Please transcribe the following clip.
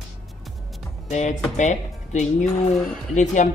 There at the back, the new lithium.